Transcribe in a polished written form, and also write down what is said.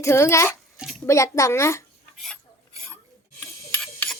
ถือไง บ่อยากดังนะ